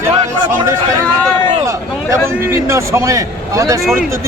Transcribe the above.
সন্দেশখালীর মতো ঘটনা এবং বিভিন্ন সময়ে আমাদের শরীর।